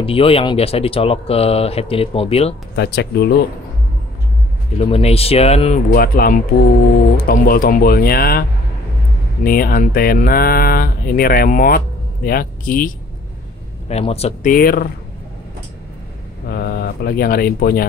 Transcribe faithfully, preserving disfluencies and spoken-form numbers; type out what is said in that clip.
Audio yang biasa dicolok ke head unit mobil. Kita cek dulu illumination buat lampu tombol-tombolnya. Ini antena, ini remote ya, key, remote setir. Uh, apalagi yang ada infonya.